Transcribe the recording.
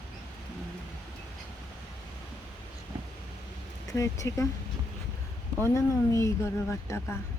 도대체가 어느 놈이 이거를 갖다가.